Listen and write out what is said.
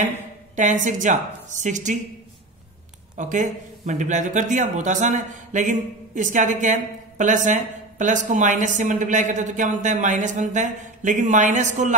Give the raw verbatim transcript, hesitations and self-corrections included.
Ten six जा sixty. Okay, multiply तो कर दिया, बहुत आसान है, लेकिन इसके आगे क्या है, प्लस है, प्लस को माइनस से मल्टीप्लाई करते हैं तो क्या बनता है, माइनस बनता है, लेकिन माइनस को।